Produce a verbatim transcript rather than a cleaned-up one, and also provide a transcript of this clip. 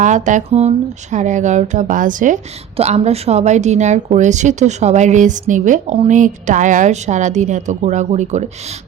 রাত এখন সাড়ে এগারোটা বাজে। তো আমরা সবাই ডিনার করেছি, তো সবাই রেস্ট নেবে, অনেক টায়ার্ড সারাদিন এত ঘোরাঘুরি করে।